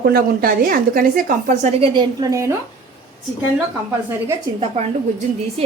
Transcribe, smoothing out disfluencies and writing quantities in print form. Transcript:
ఉంటుంది. అందుకనేసి కంపల్సరీగా దేంట్లో నేను చికెన్లో కంపల్సరీగా చింతపండు గుజ్జుని తీసి.